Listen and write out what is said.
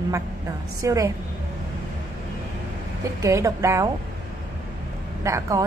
Mặt siêu đẹp, thiết kế độc đáo, đã có.